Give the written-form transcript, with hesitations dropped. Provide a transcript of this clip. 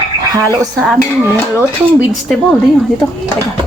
Halo sa aming nilutong vegetable din dito. Teka.